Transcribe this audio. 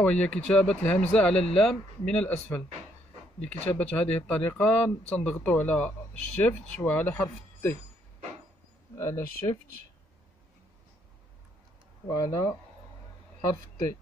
وهي كتابة الهمزة على اللام من الأسفل. لكتابة هذه الطريقة تنضغطوا على ال Shift وعلى حرف T، على ال Shift وعلى حرف T.